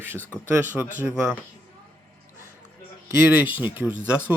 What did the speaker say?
Wszystko też odżywa. Kiryśnik już zasłonił.